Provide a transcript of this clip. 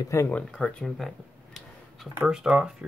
A penguin, cartoon penguin. So first off, you're